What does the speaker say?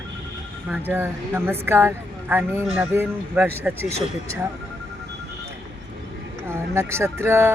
माझा नमस्कार आणि नवीन वर्षाची शुभेच्छा. नक्षत्र.